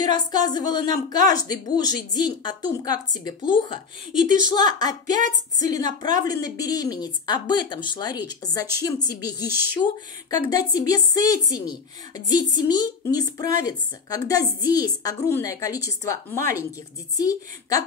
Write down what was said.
Рассказывала нам каждый божий день о том, как тебе плохо, и ты шла опять целенаправленно беременеть. Об этом шла речь. Зачем тебе еще, когда тебе с этими детьми не справиться, когда здесь огромное количество маленьких детей,